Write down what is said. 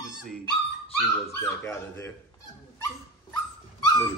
You see, she was back out of there. Look at